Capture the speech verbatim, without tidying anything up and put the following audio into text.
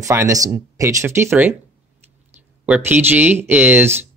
Find this in page fifty-three, where P G is